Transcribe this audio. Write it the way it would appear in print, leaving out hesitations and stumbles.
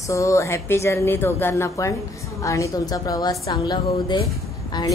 So happy journey दोघांना पण आणि तुमचा प्रवास चांगला होऊ दे. आणि.